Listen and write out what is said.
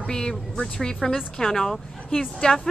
Be retrieved from his kennel. He's definitely.